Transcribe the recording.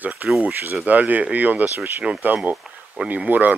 Za ključ, za dalje, i onda su većinom tamo oni Muran.